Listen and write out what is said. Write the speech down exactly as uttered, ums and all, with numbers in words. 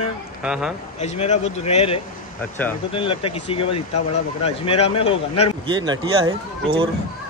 हाँ हाँ। अजमेरा बहुत रेयर है। अच्छा। मेरे को तो नहीं लगता किसी के पास इतना बड़ा बकरा अजमेरा में होगा नर। ये नटिया है और।